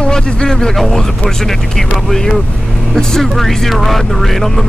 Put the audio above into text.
Watch this video and be like, I wasn't pushing it to keep up with you. It's super easy to ride in the rain. I'm the